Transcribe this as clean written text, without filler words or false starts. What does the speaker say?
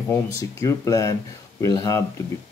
Home Secure Plan will have to be